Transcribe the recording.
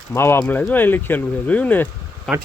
માવા મળે. જો અહીં લખેલું છે, જોયું ને?